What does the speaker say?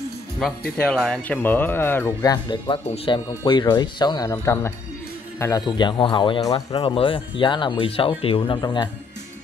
Vâng, tiếp theo là em sẽ mở ruột gan để các bác cùng xem con QRX 6500 này, hay là thuộc dạng hoa hậu nha các bác, rất là mới, giá là 16.500.000.